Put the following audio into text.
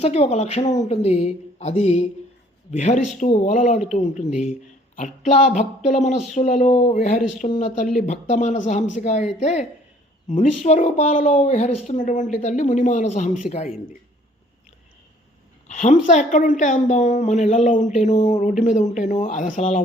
హంసకి ఒక లక్షణం ఉంటుంది, అది విహరిస్తూ ఓలలాడుతూ ఉంటుంది. అట్లా భక్తుల మనస్సులలో విహరిస్తున్న తల్లి భక్తమానస హంసిక అయితే, మునిస్వరూపాలలో విహరిస్తున్నటువంటి తల్లి మునిమానస హంసిక అయింది. హంస ఎక్కడుంటే అందం? మన ఇళ్లలో ఉంటేనో రోడ్డు మీద ఉంటేనో అది అసలు అలా.